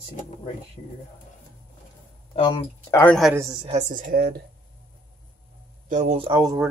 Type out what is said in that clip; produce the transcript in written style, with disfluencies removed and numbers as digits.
See right here. Ironhide has his head. I was worried.